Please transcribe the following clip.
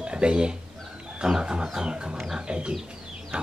Ɛbɛyɛ kama kama kama kama na ɛde.